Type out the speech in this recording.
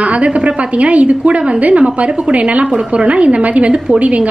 அதுக்கப்புறம் பார்த்தீங்கன்னா இது கூட வந்து நம்ம பருப்பு கூட என்னெல்லாம் போட போகிறோம்னா இந்த மாதிரி வந்து பொடி வெங்காயம்.